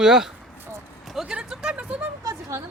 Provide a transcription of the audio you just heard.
뭐야? 여기를 쭉 가면 소나무까지 가는.